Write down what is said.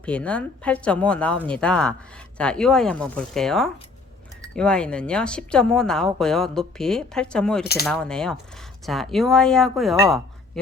높이는 8.5 나옵니다. 자, 이 아이 한번 볼게요. 이 아이는요 10.5 나오고요. 높이 8.5 이렇게 나오네요. 자, 이 아이하고요.